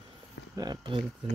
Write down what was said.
Pues.